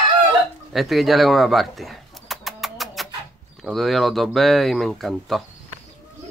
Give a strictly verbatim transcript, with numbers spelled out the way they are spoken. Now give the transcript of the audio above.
Este que ya le come aparte. El otro día los dos ve y me encantó.